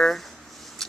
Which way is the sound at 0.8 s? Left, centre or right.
Centre.